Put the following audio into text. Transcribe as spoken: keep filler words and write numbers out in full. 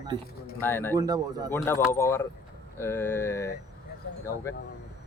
नाही नाही, गुंडा भाऊ पवार, अं, गाव काय?